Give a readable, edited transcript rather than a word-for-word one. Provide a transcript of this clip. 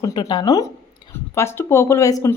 కుంటున్నాను. First పోపులు వేసుకుంటున్నాను.